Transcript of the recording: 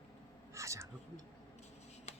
하자는 겁니다.